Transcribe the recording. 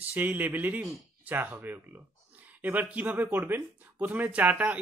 সেই লেভেলেরই চা হবে ওগুলো। এবার কিভাবে করবেন? প্রথমে চাটা